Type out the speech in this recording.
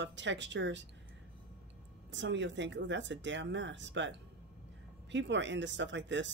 Love textures. Some of you think, oh, that's a damn mess, but people are into stuff like this.